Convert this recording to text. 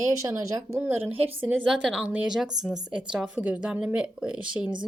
Yaşanacak? Bunların hepsini zaten anlayacaksınız. Etrafı gözlemleme şeyinizin.